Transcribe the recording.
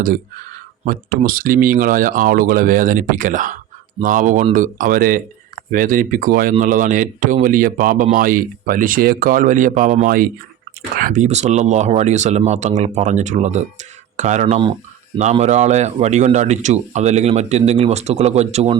മറ്റു മുസ്ലിമീങ്ങളായ ആളുകളെ വേദനിപ്പിക്കല. നാവ് കൊണ്ട് അവരെ വേദനിപ്പിക്കുക എന്നുള്ളതാണ് ഏറ്റവും വലിയ പാപമായി, പലിശയേക്കാൾ വലിയ പാപമായി ഹബീബ് സല്ലല്ലാഹു അലൈഹി വസല്ലമ തങ്ങൾ പറഞ്ഞിട്ടുള്ളത്. കാരണം നാം ഒരാളെ വടികൊണ്ടടിച്ചു, അതല്ലെങ്കിൽ മറ്റെന്തെങ്കിലും വസ്തുക്കളൊക്കെ വെച്ചുകൊണ്ട്.